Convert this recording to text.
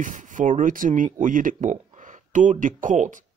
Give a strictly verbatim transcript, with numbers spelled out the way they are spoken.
For Rotimi Oyedepo told the court.